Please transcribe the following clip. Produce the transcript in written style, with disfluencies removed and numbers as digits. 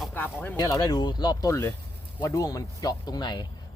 เอากาบออกให้หมดเนี่ยเราได้ดูรอบต้นเลย ว่าด้วงมันเจาะตรงไหน